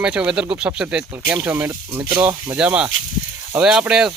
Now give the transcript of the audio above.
છો weather group સબસે તેજ પર. કેમ છો મિત્રો, મજામાં? હવે આપણે